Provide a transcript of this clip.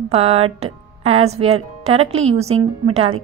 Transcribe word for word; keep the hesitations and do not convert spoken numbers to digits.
But as we are directly using metallic